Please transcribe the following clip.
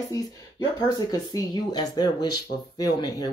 Pisces, your person could see you as their wish fulfillment here.